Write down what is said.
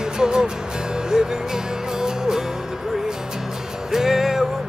People living in the world agree. There will